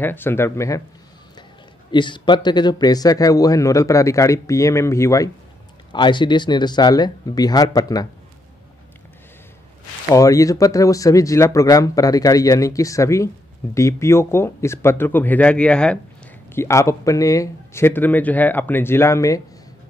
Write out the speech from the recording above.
है, संदर्भ में है। इस पत्र के जो प्रेषक है वो है नोडल पदाधिकारी PMMVY ICDS निदेशालय बिहार पटना। और ये जो पत्र है वो सभी जिला प्रोग्राम पदाधिकारी यानी कि सभी DPO को इस पत्र को भेजा गया है कि आप अपने क्षेत्र में जो है अपने जिला में।